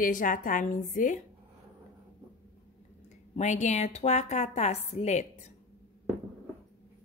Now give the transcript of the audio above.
Deja tamize. Mwen gen 3 ka tas lèt.